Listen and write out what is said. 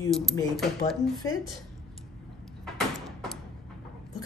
You make a button fit. Look